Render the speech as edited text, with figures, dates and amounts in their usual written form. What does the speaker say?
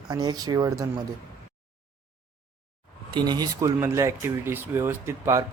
आणि एक श्रीवर्धनमध्ये. तिन्ही स्कूलमधल्या ॲक्टिव्हिटीज व्यवस्थित पार.